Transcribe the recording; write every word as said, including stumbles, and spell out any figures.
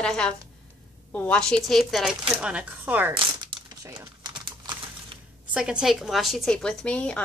I have washi tape that I put on a card. I'll show you. So I can take washi tape with me.